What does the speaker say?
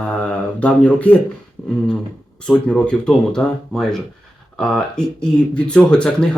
В давні роки, сотню років тому, та, майже. І від цього ця книга.